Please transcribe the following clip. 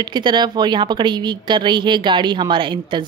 की तरफ और यहाँ पर खड़ी हुई कर रही है गाड़ी हमारा इंतजार।